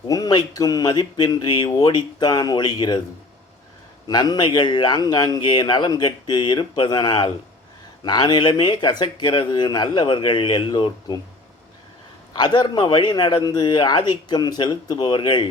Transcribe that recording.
உண்மைக்கும் மதிப்பின்றி ஓடித்தான் ஒளிகிறது. நன்மைகள் ஆங்காங்கே நலம் கெட்டு இருப்பதனால் நானிலமே கசக்கிறது நல்லவர்கள் எல்லோர்க்கும். அதர்ம வழி நடந்து ஆதிக்கம் செலுத்துபவர்கள்.